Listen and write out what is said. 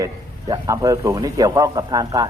ตอำเภอขลุงนี่เกี่ยวข้องกับทางการ